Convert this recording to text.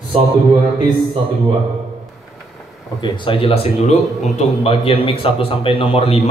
1 2 tis 1 2. Oke, saya jelasin dulu untuk bagian mic 1 sampai nomor 5.